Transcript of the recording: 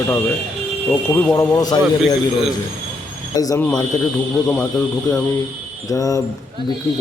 হবে। তো খুবই বড় বড় সাইজের রেয়াজি রয়েছে। আমি মার্কেটে ঢুকবো, তো মার্কেটে ঢুকে আমি যারা বিক্রি।